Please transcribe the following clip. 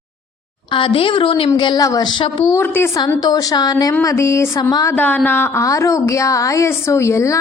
ಆ ದೇವರು ನಿಮಗೆಲ್ಲ ವರ್ಷ ಪೂರ್ತಿ ಸಂತೋಷ, ನೆಮ್ಮದಿ, ಸಮಾಧಾನ, ಆರೋಗ್ಯ, ಆಯಸ್ಸು ಎಲ್ಲ.